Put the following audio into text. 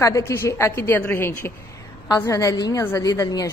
Cabe aqui dentro, gente. As janelinhas ali da linha.